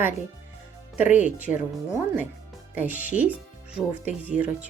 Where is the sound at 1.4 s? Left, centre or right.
Centre.